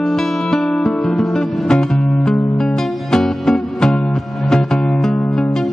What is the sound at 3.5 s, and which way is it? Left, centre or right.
Music, left.